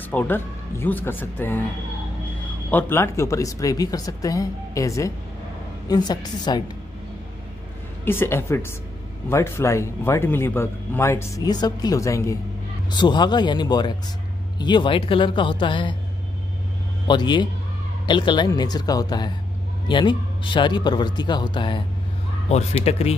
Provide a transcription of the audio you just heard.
Powder use कर सकते हैं और प्लांट के ऊपर स्प्रे भी कर सकते हैं as a insecticide. इसे aphids, white fly, white mealybug, mites ये सब किल हो जाएंगे। सुहागा यानी बोरेक्स, ये वाइट कलर का होता है और ये एल्कलाइन नेचर का होता है, यानी क्षारीय प्रवृत्ति का होता है। और फिटकरी।